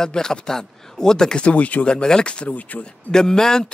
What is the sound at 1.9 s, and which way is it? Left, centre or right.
Speech, centre.